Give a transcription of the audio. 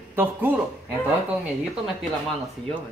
Está oscuro. Entonces con miedito metí la mano así yo, ve.